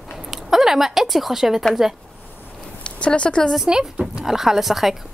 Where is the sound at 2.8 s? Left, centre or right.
Left.